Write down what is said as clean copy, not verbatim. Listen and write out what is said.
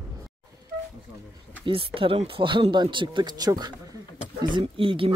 Biz tarım fuarından çıktık. Çok bizim ilgimiz.